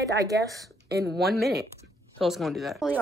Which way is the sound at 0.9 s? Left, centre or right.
Right.